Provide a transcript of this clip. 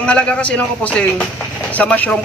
Ang halaga kasi ng composting sa mushroom.